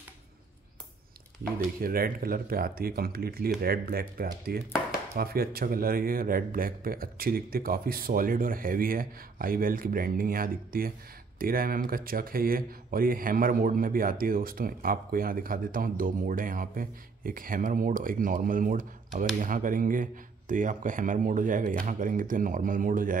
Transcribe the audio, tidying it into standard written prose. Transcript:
ये देखिए red colour पे आती है, completely red black पे आती है। काफ़ी अच्छा कलर है ये, रेड ब्लैक पे अच्छी दिखती है, काफ़ी सॉलिड और हैवी है। आई बेल की ब्रांडिंग यहाँ दिखती है। 13 mm का चक है ये, और ये हैमर मोड में भी आती है दोस्तों। आपको यहाँ दिखा देता हूँ, दो मोड है यहाँ पे, एक हैमर मोड और एक नॉर्मल मोड। अगर यहाँ करेंगे तो ये आपका हैमर मोड हो जाएगा, यहाँ करेंगे तो ये नॉर्मल मोड हो जाएगा।